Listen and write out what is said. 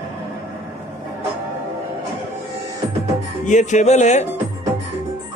ये ट्रेबल है।